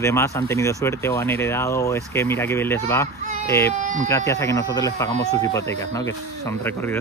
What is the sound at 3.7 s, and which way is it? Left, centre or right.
Speech, right.